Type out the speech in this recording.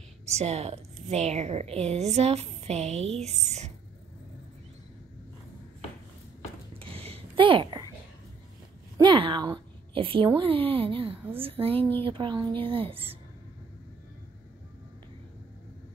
So there is a face. There. Now, if you want to add nails, then you could probably do this.